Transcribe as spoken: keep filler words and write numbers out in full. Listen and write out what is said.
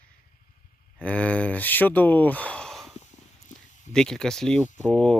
Е, Щодо декілька слів про.